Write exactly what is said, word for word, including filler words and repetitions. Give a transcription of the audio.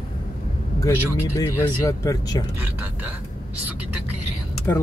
Galimybė įvažiuot per čia. Ir tada sukite kairėn. Per.